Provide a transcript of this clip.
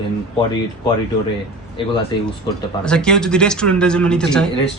করিডোরে এগুলাতে ইউজ করতে পারবেন। আচ্ছা, কেউ যদি রেস্টুরেন্টের জন্য নিতে চায়?